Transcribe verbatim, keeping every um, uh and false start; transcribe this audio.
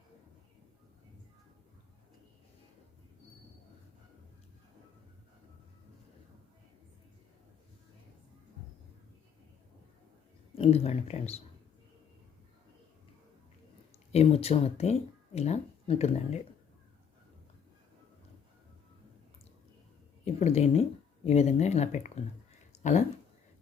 ఇదిగోండి ఫ్రెండ్స్, ఈ ముత్యం ఒత్తి ఇలా ఉంటుందండి. ఇప్పుడు దీన్ని ఈ విధంగా ఇలా పెట్టుకుందాం. అలా.